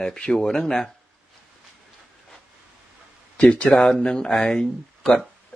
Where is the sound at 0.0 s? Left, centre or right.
Centre.